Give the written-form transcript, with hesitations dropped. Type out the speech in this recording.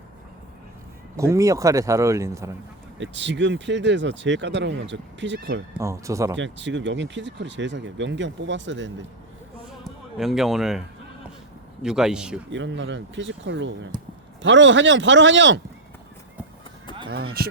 공미 역할에 잘 어울리는 사람. 지금 필드에서 제일 까다로운 건 저 피지컬. 어, 저 사람. 그냥 지금 여긴 피지컬이 제일 사기야. 명경 뽑았어야 되는데. 명경 오늘 육아 이슈. 이런 날은 피지컬로 그냥 바로 한영, 바로 한영. 아.